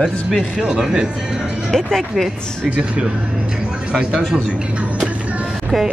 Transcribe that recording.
Het is meer geel dan wit. Ik denk wit. Ik zeg geel. Ga je thuis wel zien. Oké,